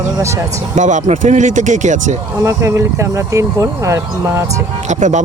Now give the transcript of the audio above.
বাসায় আছি। বাবা, আপনার ফ্যামিলিতে কে কে আছে? আমার ফ্যামিলিতে আমরা তিন বোন আর মা আছে। আপনার বাবা?